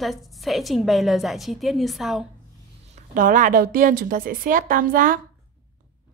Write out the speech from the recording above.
Ta sẽ trình bày lời giải chi tiết như sau. Đó là đầu tiên chúng ta sẽ xét tam giác.